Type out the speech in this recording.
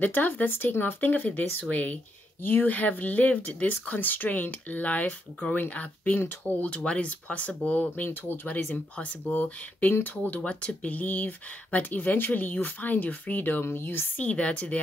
The dove that's taking off, think of it this way. You have lived this constrained life growing up, being told what is possible, being told what is impossible, being told what to believe. But eventually you find your freedom. You see that there